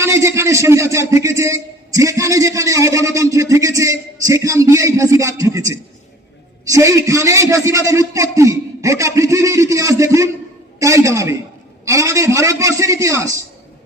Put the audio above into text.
যেখানে স্বৈরাচার থেকেছে, যেখানে যেখানে অগণতন্ত্র থেকেছে, সেখান দিয়েই ফ্যাসিবাদ ঢুকেছে, সেইখানেই ফ্যাসিবাদের উৎপত্তি। গোটা পৃথিবীর ইতিহাস দেখুন, তাই দাঁড়াবে। আর আমাদের ভারতবর্ষের ইতিহাস,